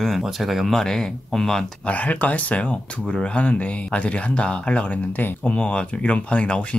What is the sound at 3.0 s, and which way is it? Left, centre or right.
Speech, centre.